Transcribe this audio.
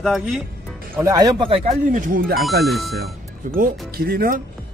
바닥이 원래 아연바까지 깔리면 좋은데 안 깔려 있어요. 그리고 길이는